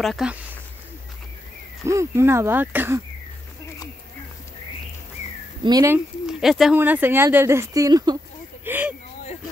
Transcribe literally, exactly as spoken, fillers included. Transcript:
Por acá. Una vaca. Miren, esta es una señal del destino.